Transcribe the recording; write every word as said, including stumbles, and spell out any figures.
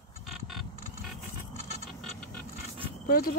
Πρώτα.